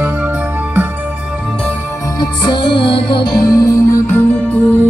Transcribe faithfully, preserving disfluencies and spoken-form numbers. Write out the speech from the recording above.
At sa gabi.